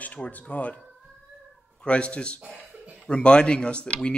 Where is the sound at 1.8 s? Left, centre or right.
Left.